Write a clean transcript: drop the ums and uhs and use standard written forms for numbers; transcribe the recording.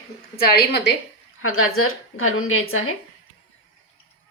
जाळीमध्ये हा गाजर घालून घ्यायचा आहे.